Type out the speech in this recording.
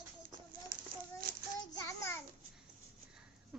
সবাই কমেন্ট করে জানান।